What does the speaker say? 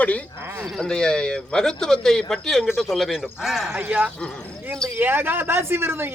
அந்த மகத்துவத்தை பற்றி என்கிட்ட சொல்ல வேண்டும். ஐயா, இந்த ஏகாதசி விரதம்.